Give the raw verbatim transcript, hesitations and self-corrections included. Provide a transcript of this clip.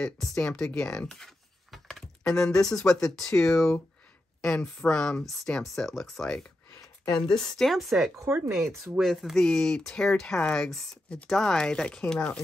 Stamped again. And then this is what the to and from stamp set looks like. And this stamp set coordinates with the Tear Tags die that came out in